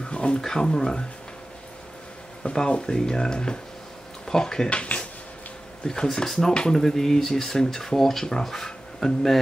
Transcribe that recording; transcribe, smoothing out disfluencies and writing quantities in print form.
On camera about the pocket, because it's not going to be the easiest thing to photograph and make.